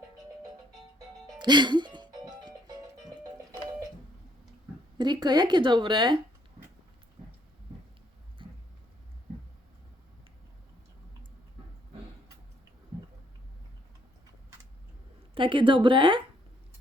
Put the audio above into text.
Riko, jakie dobre? Takie dobre?